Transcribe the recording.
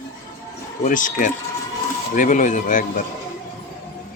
পরিষ্কার রেবেল হয়ে যাবে একবার।